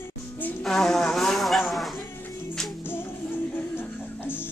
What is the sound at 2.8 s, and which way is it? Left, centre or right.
Music, left.